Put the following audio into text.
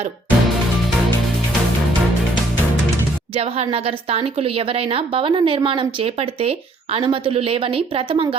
జవహర్ నగర్ స్థానికులు ఎవరైనా భవన నిర్మాణం చేపడితే అనుమతులు లేవని ప్రథమంగా